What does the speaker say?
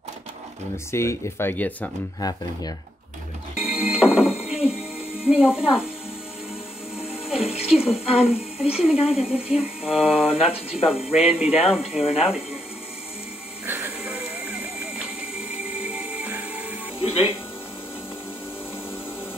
We're going to see if I get something happening here. Hey, me, open up. Hey, excuse me. Have you seen the guy that lived here? Not since he about ran me down tearing out of here. Excuse me.